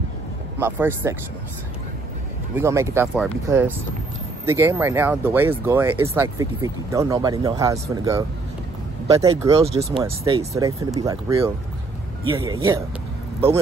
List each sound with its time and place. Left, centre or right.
0.6 s speech: centre
2.5 s speech: centre